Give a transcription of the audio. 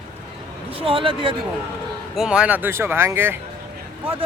200 হলে দিয়ে দিব। কম হয় না 200 ভাঙ্গে?